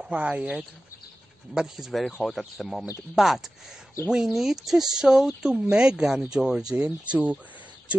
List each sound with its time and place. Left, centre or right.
0.0 s speech: centre
1.5 s speech: centre